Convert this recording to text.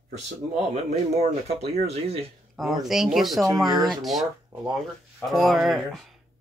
For well, maybe more than a couple of years, easy. Oh, thank you so 2 years or much. more, or longer. I don't know how many years.